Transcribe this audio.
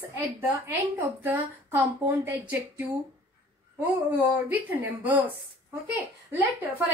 At the end of the compound adjective with numbers. Okay, let for